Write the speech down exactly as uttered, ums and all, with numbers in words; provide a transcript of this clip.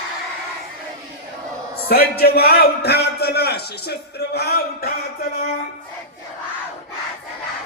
सज्ज व्हा, उठा चला, सशस्त्र व्हा, उठा चला.